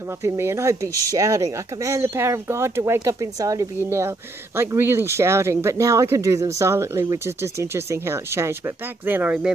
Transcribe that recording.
Come up in me, and I'd be shouting, I command the power of God to wake up inside of you now, like really shouting. But now I can do them silently, which is just interesting how it's changed. But back then I remember.